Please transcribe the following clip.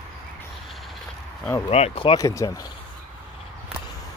All right, Cluckinton.